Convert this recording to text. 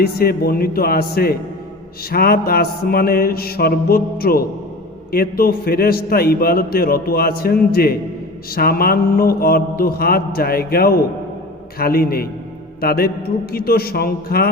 হাদিসে বর্ণিত আছে, সাত আসমানের সর্বত্র এত ফেরেশতা ইবাদতে রত আছেন যে সামান্য অর্ধ হাত জায়গাও খালি নেই। তাদের প্রকৃত সংখ্যা।